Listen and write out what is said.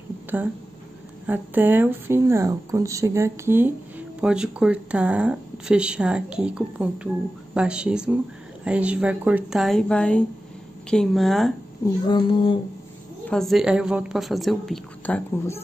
Tá? Até o final. Quando chegar aqui, pode cortar, fechar aqui com o ponto baixíssimo. Aí a gente vai cortar e vai queimar e vamos fazer. Aí eu volto pra fazer o bico, tá? Com vocês.